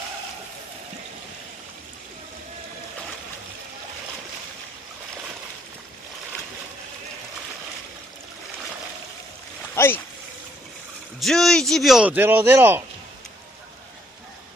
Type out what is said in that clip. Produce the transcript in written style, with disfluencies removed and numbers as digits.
はい。11秒00。